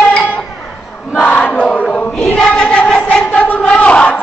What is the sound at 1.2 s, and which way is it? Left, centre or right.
Crowd, left.